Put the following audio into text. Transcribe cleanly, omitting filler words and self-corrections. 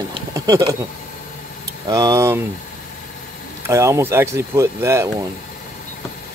I almost actually put that one.